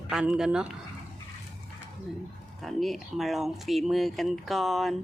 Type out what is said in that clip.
ปันกั๋นเนาะ ต๋อนนี้มาลองฝีมือกั๋นก่อน